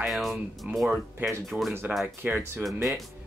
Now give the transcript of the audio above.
I own more pairs of Jordans than I care to admit.